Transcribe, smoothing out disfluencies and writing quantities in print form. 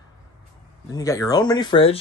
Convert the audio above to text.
Then you got your own mini fridge.